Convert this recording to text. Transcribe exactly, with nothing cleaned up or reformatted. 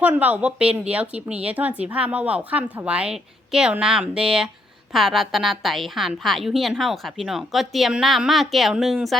คนเว้าบ่เป็นเดี๋ยวคลิปนี้ยายทอนสิพามาเว้าคำถวายแก้วน้ำแด่พระรัตนตรัยหานพระอยู่เฮียนเฮาค่ะพี่น้องก็เตรียมน้ำมาแก้วหนึ่งใส่